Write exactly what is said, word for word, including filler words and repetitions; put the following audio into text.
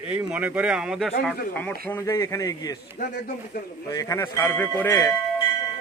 এই মনে করে আমাদের সামর্থ্য অনুযায়ী এখানে এগিয়ে এসেছি। তো এখানে সার্ভে করে।